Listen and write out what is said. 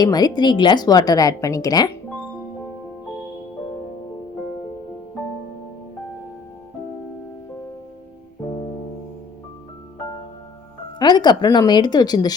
அதே மாதிரி 3 class water add பண்ணிக்கிறேன். அதுக்கப்புறம் நம்ம எடுத்து வச்சிருந்த